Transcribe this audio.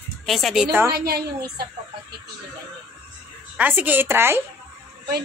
Kaysa dito? Kinuha niya yung isa po, pagpipilian niya. Ah, sige, itry. Pwede.